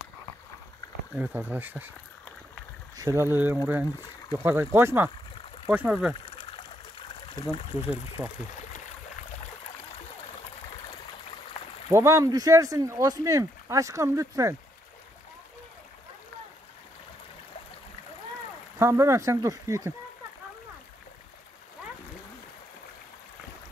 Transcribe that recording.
Evet arkadaşlar. Şelalelerin oraya indik. Yukarıda koşma. Koşma be. Buradan güzel bir su akıyor. Babam düşersin Osmim. Aşkım lütfen. Tamam bebeğim sen dur yiğitim.